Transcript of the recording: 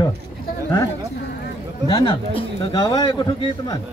हाँ? जाना तो गावा एक ठो गीत मन।